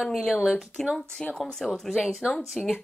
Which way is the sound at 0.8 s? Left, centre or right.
Centre.